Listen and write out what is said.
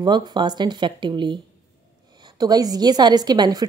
Work fast and effectively. तो guys ये सारे इसके बेनिफिट।